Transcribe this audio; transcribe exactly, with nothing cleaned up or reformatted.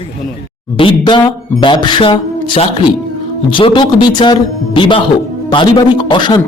ধন্যবাদ। বিদ্যা, ব্যবসা, চাকরি, জটক বিচার, বিবাহ, পারিবারিক অশান্তি।